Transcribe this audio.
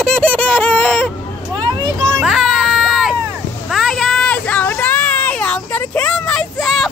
Where are we going? Bye! Bye, guys! I'll die! I'm gonna kill myself!